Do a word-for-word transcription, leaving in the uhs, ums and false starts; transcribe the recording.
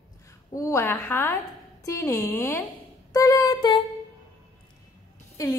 واحد، اثنين، ثلاثة.